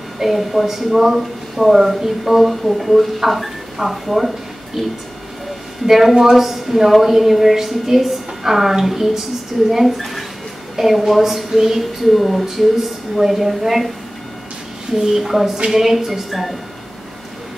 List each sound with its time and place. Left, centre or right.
0.2 s a woman's voice: centre
4.8 s speech: centre
5.9 s a woman's voice: centre
11.5 s a woman's voice: centre
12.0 s a woman's voice: centre
14.9 s speech: right
15.1 s a woman's voice: centre
16.3 s speech: centre